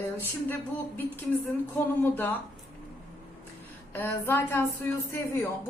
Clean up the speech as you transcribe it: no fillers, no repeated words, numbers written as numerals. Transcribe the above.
Şimdi bu bitkimizin konumu da zaten suyu seviyor.